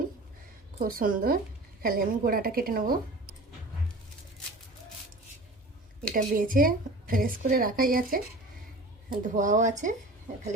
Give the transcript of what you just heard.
খুব সুন্দর। খালি আমি গোড়াটা কেটে নেব। এটা বেছে ফ্রেশ করে রাখাই আছে, ধোয়াও আছে, খালি।